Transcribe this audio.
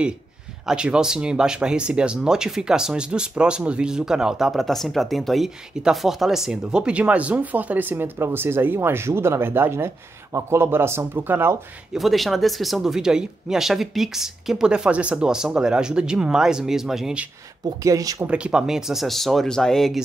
Ativar o sininho embaixo para receber as notificações dos próximos vídeos do canal, tá? Para estar sempre atento aí e tá fortalecendo. Vou pedir mais um fortalecimento para vocês aí, uma ajuda na verdade, né? Uma colaboração para o canal. Eu vou deixar na descrição do vídeo aí minha chave Pix. Quem puder fazer essa doação, galera, ajuda demais mesmo a gente, porque a gente compra equipamentos, acessórios, AEGs.